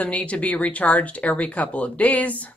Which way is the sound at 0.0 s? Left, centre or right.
Left.